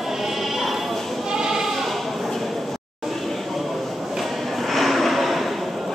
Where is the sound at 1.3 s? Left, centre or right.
Centre.